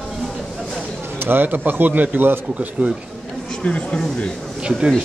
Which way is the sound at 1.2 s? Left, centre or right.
Right.